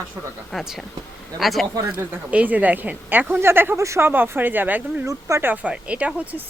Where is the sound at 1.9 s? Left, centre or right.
Centre; by 4.1 s right.